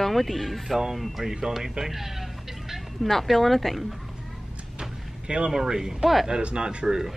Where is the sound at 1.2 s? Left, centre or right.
Centre.